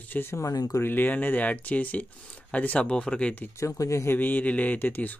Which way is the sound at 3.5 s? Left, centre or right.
Left.